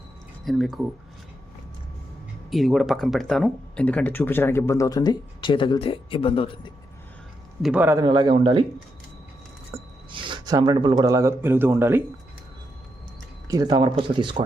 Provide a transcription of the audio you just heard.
నేను మీకు ఇది కూడా పక్కన పెడతాను, ఎందుకంటే చూపించడానికి ఇబ్బంది అవుతుంది, చేయి తగిలితే ఇబ్బంది అవుతుంది. దీపారాధన అలాగే ఉండాలి, సాంబ్రాణి పుల్లు కూడా అలాగే వెలుగుతూ ఉండాలి. ఇది తామర పూసలు తీసుకోండి.